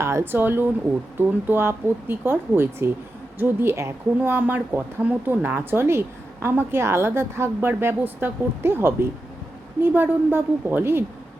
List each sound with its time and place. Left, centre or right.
0.0 s speech: right
0.3 s speech: right